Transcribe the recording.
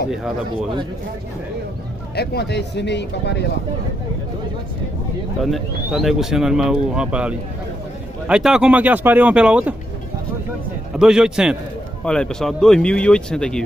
Errada boa, viu? É quanto é esse meio com a parede lá? Tá negociando ali, mas o rapaz ali. Aí tá como aqui as paredes uma pela outra? A 2.800. Olha aí, pessoal, 2.800 aqui.